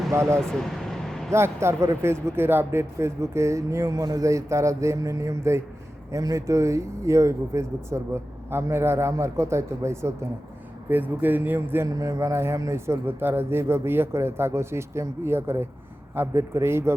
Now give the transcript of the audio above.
ভালো আছে। যাক, তারপরে ফেসবুকের আপডেট, ফেসবুকে নিয়ম অনুযায়ী তারা যেমনি নিয়ম দেয় এমনি তো ইয়ে হইব, ফেসবুক চলবো। আপনার আর আমার কথাই তো ভাই চলতো না। ফেসবুকের নিয়ম যেমনি বানায় এমনি চলবো। তারা যেভাবে ইয়ে করে, তাগো সিস্টেম ইয়ে করে, আপডেট করে এইভাবে।